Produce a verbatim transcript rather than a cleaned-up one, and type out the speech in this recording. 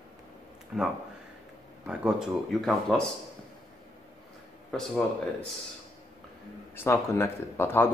Now I go to YouCam Plus. First of all, it's, it's now connected, but how